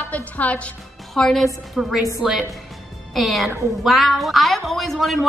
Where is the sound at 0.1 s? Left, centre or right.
Left.